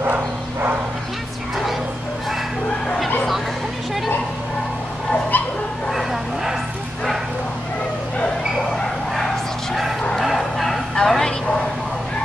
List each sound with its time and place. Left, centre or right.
0.0 s a sound: right
5.3 s dog: left
5.9 s vehicle: centre
10.1 s vehicle: centre